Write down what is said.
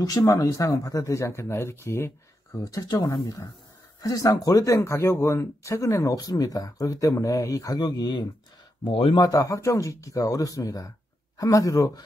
60만원 이상은 받아야 되지 않겠나 이렇게 책정을 합니다. 사실상 거래된 가격은 최근에는 없습니다. 그렇기 때문에 이 가격이 뭐 얼마다 확정 짓기가 어렵습니다. 한마디로.